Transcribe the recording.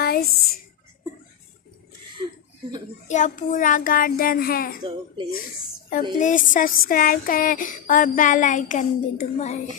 Guys, यह पूरा garden है। तो प्लीज सब्सक्राइब करें और बेल आइकन भी दबाएं।